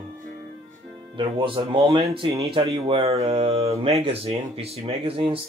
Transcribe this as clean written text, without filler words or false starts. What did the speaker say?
There was a moment in Italy where magazine, PC magazines,